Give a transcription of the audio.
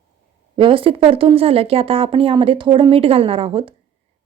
व्यवस्थित परतून झालं की आता आपण यामध्ये थोडं मीठ घालणार आहोत.